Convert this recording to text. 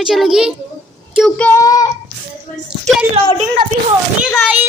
चलेगी क्योंकि लोडिंग अभी हो रही है गाइस।